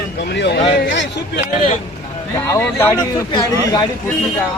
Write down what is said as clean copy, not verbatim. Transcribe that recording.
अहो, गाडी फुटली, गाडी फुटली का?